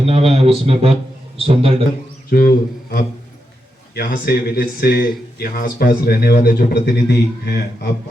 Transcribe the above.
पहनावा है उसमें बहुत सुंदर, जो आप यहाँ से विलेज से यहाँ आसपास रहने वाले जो प्रतिनिधि हैं, आप।